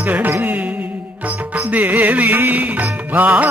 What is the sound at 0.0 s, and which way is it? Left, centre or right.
Music, right.